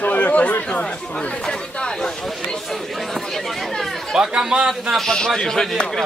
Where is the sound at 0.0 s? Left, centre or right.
Left.